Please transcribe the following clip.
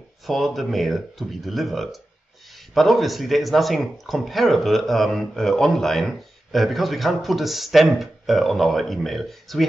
for the mail to be delivered. But obviously there is nothing comparable online because we can't put a stamp on our email. So we